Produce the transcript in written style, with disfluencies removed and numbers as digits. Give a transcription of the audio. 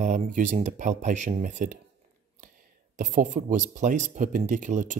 using the palpation method. The forefoot was placed perpendicular to